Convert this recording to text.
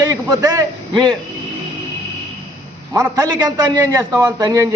చేయకపోతే మన తల్లికి ఎంత అన్యాయం చేస్తామో అంత అన్యాయం.